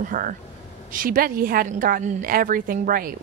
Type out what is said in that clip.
Her. She bet he hadn't gotten everything right.